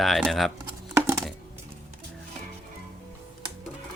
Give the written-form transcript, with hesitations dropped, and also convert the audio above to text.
ได้นะครับ